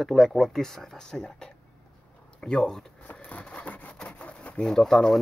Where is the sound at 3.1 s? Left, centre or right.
Left.